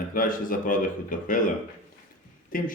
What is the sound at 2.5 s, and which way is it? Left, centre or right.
Speech, left.